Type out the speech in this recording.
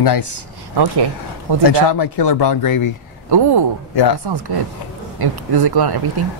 Nice. Okay, we'll do that. And try my killer brown gravy. Ooh, that sounds good. Does it go on everything?